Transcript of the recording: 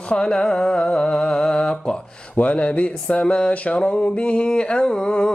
خلاق ولبئس ما شروا به.